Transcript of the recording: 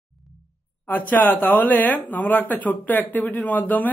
আচ্ছা, তাহলে আমরা একটা ছোট্ট অ্যাক্টিভিটির মাধ্যমে।